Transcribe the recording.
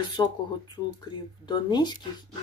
Високого цукрів до низьких.